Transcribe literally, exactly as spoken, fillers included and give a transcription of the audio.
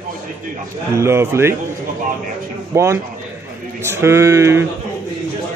Lovely. One, two,